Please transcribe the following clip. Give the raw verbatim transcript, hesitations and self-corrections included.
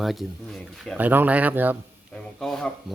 มากิน นี่แก่ ไปน้องไหนครับเนี่ยครับ ไปหมองเก้าครับ